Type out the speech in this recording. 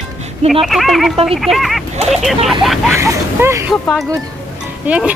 Nanakot tayo ng tawid, guys. Ay, kapagod. Ayan.